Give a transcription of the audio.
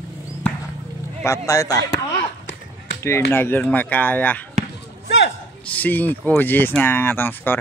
Patay ta. Di na gyud makaya. 5-10 na ang atong score.